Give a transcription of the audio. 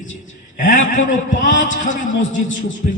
এখনো 5খানা মসজিদ সুপ্রিম।